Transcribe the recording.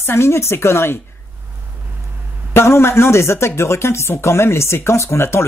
5 minutes ces conneries. Parlons maintenant des attaques de requins qui sont quand même les séquences qu'on attend le